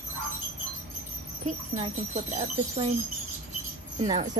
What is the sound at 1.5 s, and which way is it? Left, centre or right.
Speech, right.